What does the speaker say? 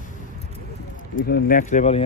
Next level.